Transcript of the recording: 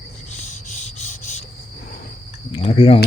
เอาพี่น้อง